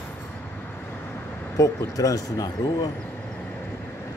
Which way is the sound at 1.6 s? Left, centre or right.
Left.